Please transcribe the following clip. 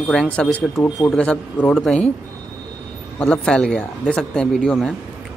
Crank सब इसके टूट फूट के सब रोड पे ही मतलब फैल गया, देख सकते हैं वीडियो में।